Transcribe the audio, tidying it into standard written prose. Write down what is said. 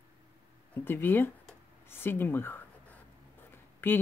2 седьмых.